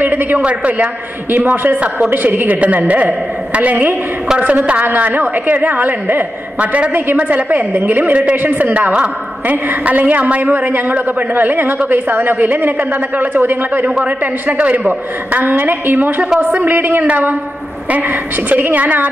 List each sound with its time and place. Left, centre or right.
0.0 s a sound: right
0.5 s a woman's voice: right
13.8 s a woman's voice: right
18.5 s a woman's voice: right